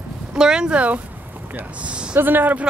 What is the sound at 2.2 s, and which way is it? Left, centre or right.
Speech, right.